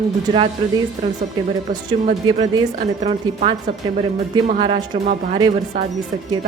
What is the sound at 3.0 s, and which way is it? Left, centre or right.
A woman's voice, right.